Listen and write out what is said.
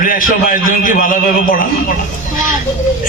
122 জনকে ভালোভাবে পড়ান।